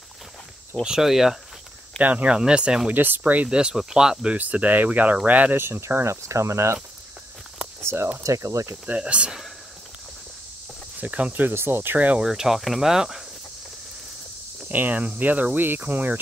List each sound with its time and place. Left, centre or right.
0.8 s speech: centre
2.0 s speech: right
2.3 s speech: centre
2.9 s speech: right
3.4 s speech: centre
4.4 s speech: right
5.6 s cricket: right
7.8 s speech: right
8.2 s speech: right
8.8 s speech: right
11.0 s speech: right
11.5 s speech: right
12.2 s speech: centre
14.7 s speech: right